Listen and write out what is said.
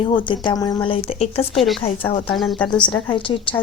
होते, त्यामुळे मला इथे एकच पेरू खायचा होता. नंतर दुसरा खायची इच्छा.